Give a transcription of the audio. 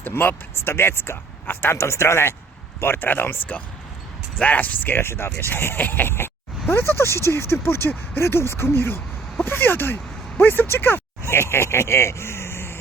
MOP Stobiecko, a w tamtą stronę Port Radomsko. Zaraz wszystkiego się dowiesz. No ale co to się dzieje w tym porcie Radomsko, Miro? Opowiadaj, bo jestem ciekaw.